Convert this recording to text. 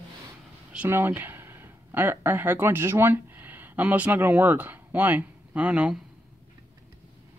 Something like I going to this one. Almost not gonna work. Why? I don't know.